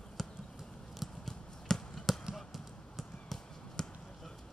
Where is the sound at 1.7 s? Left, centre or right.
Centre.